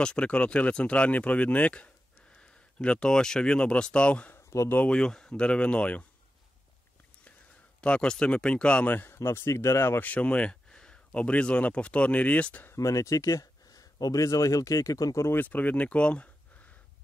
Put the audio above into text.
Також прикоротили центральний провідник для того, щоб він обростав плодовою деревиною. Також цими пеньками на всіх деревах, що ми обрізали на повторний ріст, ми не тільки обрізали гілки, які конкурують з провідником,